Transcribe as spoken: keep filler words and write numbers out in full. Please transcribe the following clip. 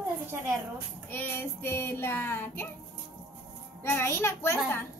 Voy a echarle arroz. Este, la... ¿qué? La gallina cuesta.